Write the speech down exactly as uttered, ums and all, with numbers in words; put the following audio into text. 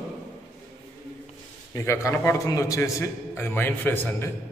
మీకు కనపడుతుంది వచ్చేసి అది మైన్ ఫేస్ అండి.